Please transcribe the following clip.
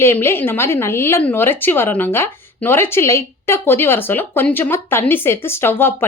ஃப்ளேம்லேயே இந்த மாதிரி நல்லா நுரைச்சி வரணுங்க. நுரைச்சி லைட்டாக கொதி வர சொல்ல கொஞ்சமாக தண்ணி சேர்த்து ஸ்டவ் ஆஃப்.